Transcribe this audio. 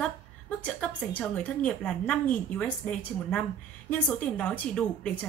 Mức trợ cấp dành cho người thất nghiệp là 5.000 USD trên một năm, nhưng số tiền đó chỉ đủ để trả.